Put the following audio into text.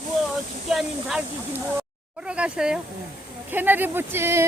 뭐 죽게 아니면 살기지 뭐. 걸어가세요. 개나리 부침.